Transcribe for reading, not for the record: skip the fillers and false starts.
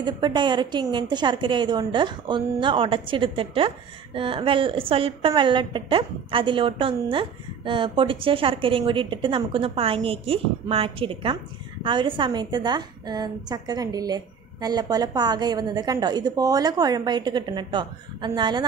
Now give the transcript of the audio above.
ഇതിപ്പോൾ ഡയറക്റ്റ് ഇങ്ങനത്തെ ശർക്കര ആയതുകൊണ്ട് ഒന്ന് ഉടച്ചെടുത്തിട്ട് സ്വല്പം വെള്ളം ഇട്ടിട്ട് അതിലോട്ടൊന്ന് പൊടിച്ച ശർക്കരയും കൂടി ഇട്ടിട്ട് നമുക്കൊന്ന് പാനിയാക്കി മാറ്റിയെടുക്കാം. ആ ഒരു സമയത്ത് ഇതാ ചക്ക കണ്ടില്ലേ, നല്ല പോലെ പാകമായി വന്നത് കണ്ടോ. ഇതുപോലെ കുഴമ്പായിട്ട് കിട്ടണം കേട്ടോ, എന്നാലേ.